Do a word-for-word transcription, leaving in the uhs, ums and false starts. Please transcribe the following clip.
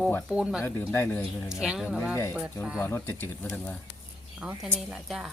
ขวด ปูนแบบ แล้วดื่มได้เลย แข็ง เติมเรื่อยๆจนกว่ารสจะจืดว่าซั่นว่า เอาเท่านี้ละจ้า